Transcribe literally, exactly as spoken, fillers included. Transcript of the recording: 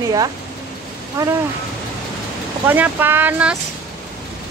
Ya. Aduh, pokoknya panas.